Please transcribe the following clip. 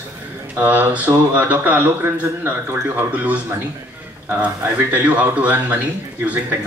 So Dr. Alok Ranjan told you how to lose money. I will tell you how to earn money using technology.